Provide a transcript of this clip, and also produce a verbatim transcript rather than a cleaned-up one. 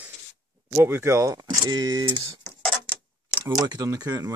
What we've got is we're working on the curtain.